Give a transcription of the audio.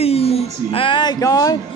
Alright, guys.